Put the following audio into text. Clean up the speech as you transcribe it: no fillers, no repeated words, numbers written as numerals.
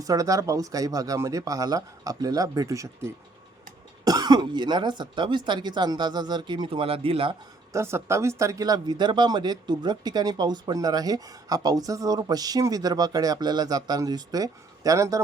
मुसळधार पाऊस काही भागामध्ये पाहायला आपल्याला भेटू शकते. येणाऱ्या 27 तारखेचा अंदाजा जर की मी तुम्हाला दिला तर 27 तारखेला विदर्भामध्ये तुरळक ठिकाणी पाऊस पडणार आहे. हा पावसाचा जोर पश्चिम विदर्भाकडे आपल्याला जाताना दिसतोय. त्यानंतर.